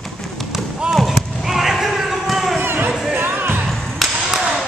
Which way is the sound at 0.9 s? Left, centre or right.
Centre.